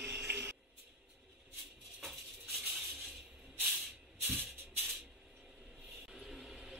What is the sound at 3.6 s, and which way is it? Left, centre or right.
Hiss, centre.